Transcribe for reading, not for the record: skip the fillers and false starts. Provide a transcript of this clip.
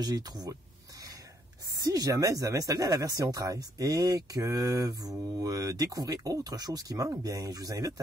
J'ai trouvé. Si jamais vous avez installé la version 13 et que vous découvrez autre chose qui manque, bien, je vous invite.